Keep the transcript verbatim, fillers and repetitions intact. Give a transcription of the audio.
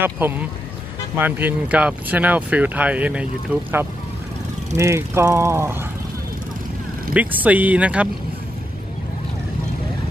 ครับผม มานพินกับ Channel ฟิลไทยใน YouTube ครับ นี่ก็ Big C นะครับ